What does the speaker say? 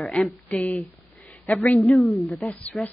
Empty. Every noon the best restaurant.